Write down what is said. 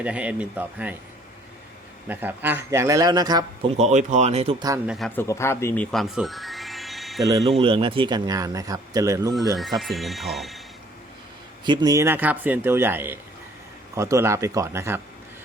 จะให้แอดมินตอบให้ นะครับอ่ะอย่างไรแล้วนะครับ ผมขออวยพรให้ทุกท่านนะครับ สุขภาพดีมีความสุข เจริญรุ่งเรืองหน้าที่การงานนะครับ เจริญรุ่งเรืองทรัพย์สินเงินทอง คลิปนี้นะครับเซียนเตียวใหญ่ ขอตัวลาไปก่อนนะครับ